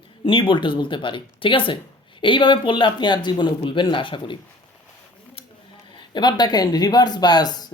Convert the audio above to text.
নি ভোল্টেজ বলতে পারি, ঠিক আছে? এইভাবে পড়লে আপনি আর জীবনে ভুলবেন না আশা করি। এবার দেখেন রিভার্স বায়াস।